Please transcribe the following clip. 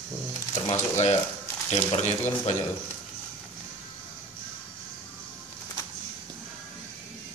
Termasuk kayak dampernya itu kan banyak tuh.